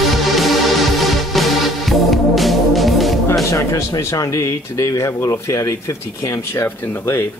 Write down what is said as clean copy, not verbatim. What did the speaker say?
Hi, Sean Chris Mason D. Today we have a little Fiat 850 camshaft in the lathe.